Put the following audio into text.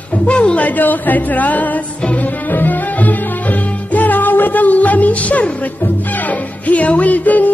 والله دوخة راس. ترى عوض الله من شرك يا ولد.